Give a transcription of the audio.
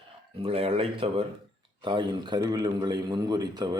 உங்களை அழைத்தவர், தாயின் கருவில் உங்களை முன்குறித்தவர்.